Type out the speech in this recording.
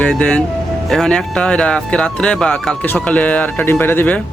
দেন এখন একটা, এটা আজকে রাত্রে বা কালকে সকালে আর একটা ডিম পাইরা দিবে।